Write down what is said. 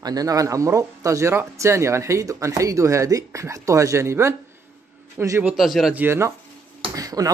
اننا غنعمروا الطاجيره الثانية، غنحيدوا هذه نحطوها جانبا ونجيبوا الطاجيره ديالنا.